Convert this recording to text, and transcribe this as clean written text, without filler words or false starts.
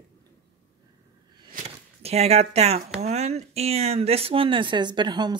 Okay, I got that one. And this one that says Better Homes,